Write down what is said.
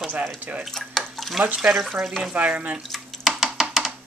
Added to it. Much better for the environment.